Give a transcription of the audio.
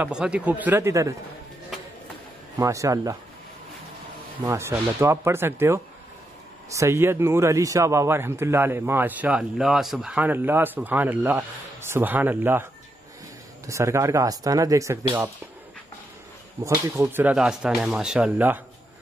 बहुत ही खूबसूरत इधर माशाअल्लाह माशाअल्लाह। तो आप पढ़ सकते हो सैयद नूर अली शाह बाबा रहमतुल्लाह अलैह, माशाअल्लाह, सुबहान अल्लाह सुबहान अल्लाह सुबहान अल्लाह। तो सरकार का आस्ताना देख सकते हो आप, बहुत ही खूबसूरत आस्ताना है माशाअल्लाह।